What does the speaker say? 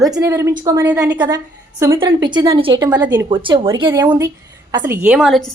ఆలోచనే విరమించుకోమనేదాన్ని కదా. సుమిత్రను పిచ్చిదాన్ని చేయటం వల్ల దీనికి వచ్చే ఒరిగేదేముంది? అసలు ఏం ఆలోచిస్తుంది?